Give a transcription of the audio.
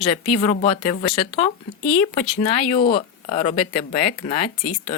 Вже пів роботи вишито і починаю робити бек на цій стороні.